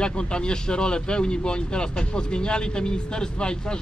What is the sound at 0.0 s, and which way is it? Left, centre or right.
Speech, left.